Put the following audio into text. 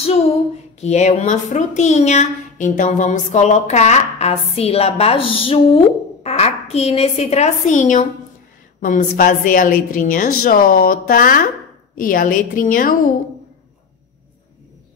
Ju, que é uma frutinha. Então, vamos colocar a sílaba ju aqui nesse tracinho. Vamos fazer a letrinha J e a letrinha U.